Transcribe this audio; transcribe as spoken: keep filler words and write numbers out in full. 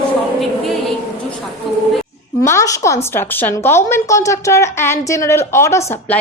সব দিক দিয়ে এই পুজো সার্থক হবে। Mass Construction, government contractor and general order supply.